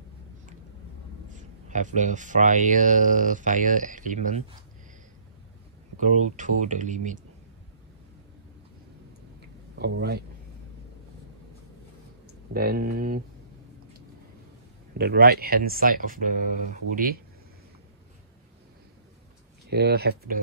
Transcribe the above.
Have the fire element, go to the limit. Alright, then the right hand side of the Woody, here have the